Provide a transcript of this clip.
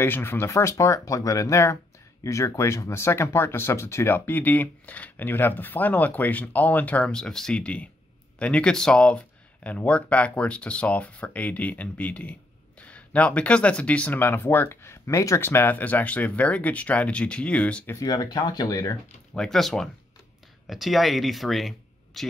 Equation from the first part, plug that in there. Use your equation from the second part to substitute out BD, and you would have the final equation all in terms of CD. Then you could solve and work backwards to solve for AD and BD. Now, because that's a decent amount of work, matrix math is actually a very good strategy to use if you have a calculator like this one, a TI-83,